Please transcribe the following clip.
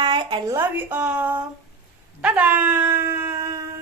I love you all. Tada!